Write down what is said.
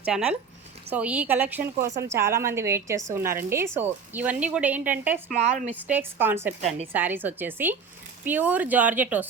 Channel. So ఈ collection కోసం చాలామంది వెయిట్ చేస్తూ ఉన్నారండి. సో ఇవన్నీ కూడా ఏంటంటే small mistakes concept అండి. శారీస్ వచ్చేసి ప్యూర్ జార్జెట్ వస్తుంది.